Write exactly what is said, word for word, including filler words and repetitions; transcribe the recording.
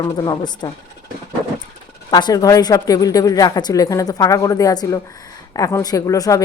মতন অবস্থা। পাশের ঘরেই সব টেবিল টেবিল রাখা ছিল, এখানে তো ফাঁকা করে দেওয়া ছিল, এখন সেগুলো সব।